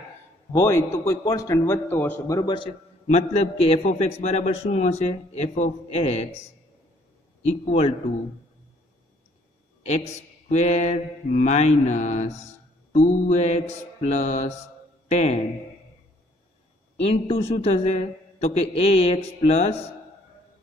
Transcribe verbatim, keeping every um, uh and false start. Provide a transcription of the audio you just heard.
હોય તો કોઈ કોન્સ્ટન્ટ વધતો હશે, બરોબર છે? મતલબ કે F of x બરાબર શું હશે? F of x equal to x square minus two x plus ten into શું થશે? તો કે એ એક્સ પ્લસ.